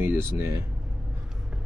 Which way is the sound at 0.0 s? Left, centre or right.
Right.